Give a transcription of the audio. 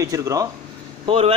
வச்சுருக்கிறோம். இப்போ ஒரு